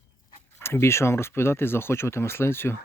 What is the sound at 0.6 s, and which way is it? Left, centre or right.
Speech, left.